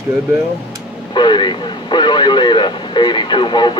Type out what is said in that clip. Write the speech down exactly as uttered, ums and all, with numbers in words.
Good, Dale? Birdie. Put it on you later. eighty-two Mobile.